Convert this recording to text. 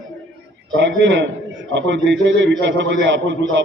ताकदीनं आपण देशाच्या विकासामध्ये आपण सुद्धा.